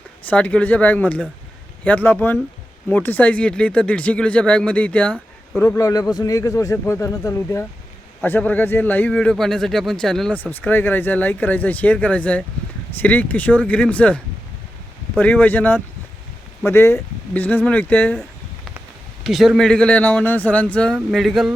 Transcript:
60 किलोच्या बॅगमधलं. ह्यातलं आपण मोठी साईज घेतली तर 150 किलोच्या बॅगमध्ये त्या रोप लावल्यापासून एकच वर्षात फळधारणा चालू होत्या. अशा प्रकारचे लाईव्ह व्हिडिओ पाहण्यासाठी आपण चॅनलला सबस्क्राईब करायचं आहे, लाईक करायचं आहे, शेअर करायचं आहे. श्री किशोर गिरीम सर, परळी वैजनाथमध्ये बिझनेसमॅन व्यक्ती आहे. किशोर मेडिकल या नावानं सरांचं मेडिकल.